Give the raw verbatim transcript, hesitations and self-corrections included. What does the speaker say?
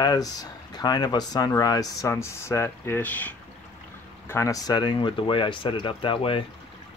Has kind of a sunrise, sunset-ish kind of setting with the way I set it up that way.